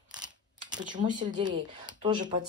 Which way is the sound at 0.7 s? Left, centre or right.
Centre.